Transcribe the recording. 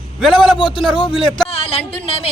వెలవెలబోతున్నారు. వీళ్ళు ఎట్లా అంటున్నామే.